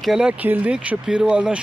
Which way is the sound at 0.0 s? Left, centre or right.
Centre.